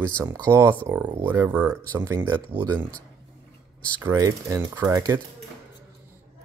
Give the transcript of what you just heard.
With some cloth or whatever, something that wouldn't scrape and crack it.